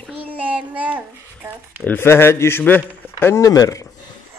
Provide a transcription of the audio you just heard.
الفهد يشبه النمر.